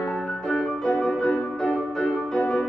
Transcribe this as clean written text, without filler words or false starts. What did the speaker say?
(no speech)